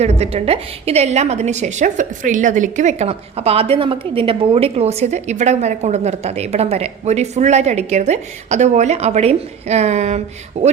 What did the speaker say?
എടുത്തിട്ടുണ്ട്. ഇതെല്ലാം അതിനുശേഷം ഫ്രില്ല് അതിലേക്ക് വെക്കണം. അപ്പോൾ ആദ്യം നമുക്ക് ഇതിന്റെ ബോഡി ക്ലോസ് ചെയ്ത് ഇവിടം വരെ കൊണ്ട് നിർത്താതെ ഇവിടം വരെ ഒരു ഫുള്ളായിട്ട് അടിക്കരുത്. അതുപോലെ അവിടെയും.